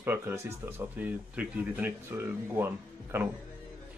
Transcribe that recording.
Spökade det sista så att vi tryckte i lite nytt så går han kanon.